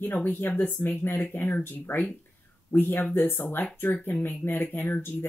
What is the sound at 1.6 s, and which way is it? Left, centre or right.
Speech, left.